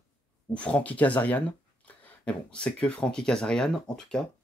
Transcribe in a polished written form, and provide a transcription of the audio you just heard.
Ou Frankie Kazarian. Mais bon, c'est que Frankie Kazarian, en tout cas.